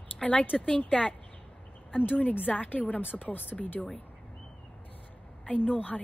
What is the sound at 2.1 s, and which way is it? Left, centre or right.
A woman's voice, left.